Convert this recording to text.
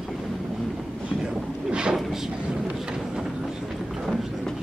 Yeah.